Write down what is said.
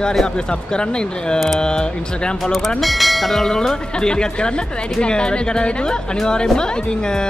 අනිවාර්යයෙන් අපිව සබ් කරන්න, Instagram follow කරන්න, තඩලලලල ඉතින් ඒ ටිකත් කරන්න. ඉතින් වැඩි කතා නැතුව අනිවාර්යයෙන්ම ඉතින්.